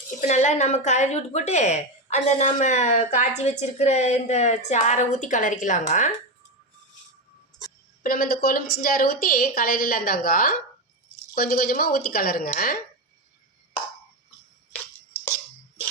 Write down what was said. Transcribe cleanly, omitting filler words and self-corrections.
இப்போ நல்லா நம்ம கலரி விட்டு போட்டு அந்த நம்ம காய்ச்சி வச்சிருக்கிற இந்த சாறை ஊற்றி கலரிக்கலாங்க. இப்போ நம்ம இந்த கொழும்பு ஊற்றி கலரிடலாம் தாங்க. கொஞ்சம் கொஞ்சமாக ஊற்றி கலருங்க.